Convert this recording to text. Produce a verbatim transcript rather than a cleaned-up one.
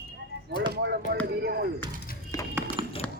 മുകളിൽ മുകളിൽ മുകളിൽ വീര്യ മുകളിൽ.